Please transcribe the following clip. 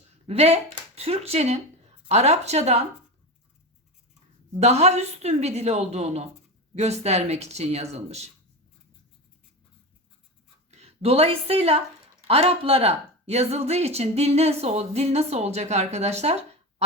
Ve Türkçenin Arapçadan daha üstün bir dil olduğunu göstermek için yazılmış. Dolayısıyla Araplara yazıldığı için dil nasıl olacak arkadaşlar?